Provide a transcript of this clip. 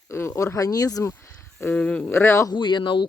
Організм реагує на.